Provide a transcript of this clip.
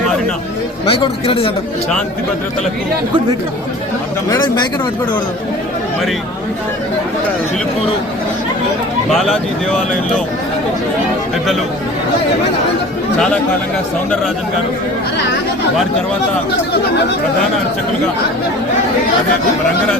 మారిన శాంతి భద్రతలకు మరి చిలుకూరు బాలాజీ దేవాలయంలో పెద్దలు చాలా కాలంగా సౌందరరాజన్ గారు, వారి తర్వాత ప్రధాన అర్చకులుగా అదే రంగరాజన్.